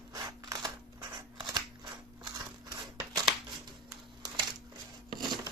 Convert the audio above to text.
(no speech)